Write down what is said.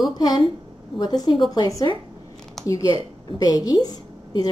Blue pen with a single placer. You get baggies. These are